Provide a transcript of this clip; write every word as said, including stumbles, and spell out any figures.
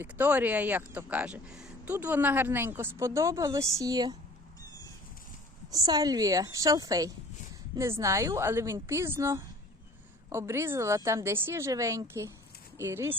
Вікторія, як то каже. Тут вона гарненько сподобалась є. Сальвія, шалфей. Не знаю, але він пізно обрізала, там десь є живенький. І ріс.